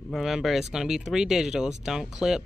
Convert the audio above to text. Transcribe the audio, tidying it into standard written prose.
Remember, it's going to be 3 digitals. Don't clip.